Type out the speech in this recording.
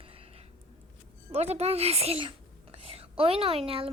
Bu arada ben rastgele oyun oynayalım.